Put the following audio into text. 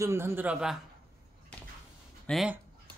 좀 흔들어봐. 예?